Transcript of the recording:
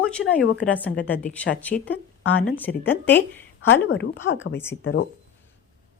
ವಿಮೋಚನಾ ಯುವಕರ ಸಂಘದ ಅಧ್ಯಕ್ಷ ಚೇತನ್ ಆನಂದ್ ಸೇರಿದಂತೆ ಹಲವರು ಭಾಗವಹಿಸಿದ್ದರು.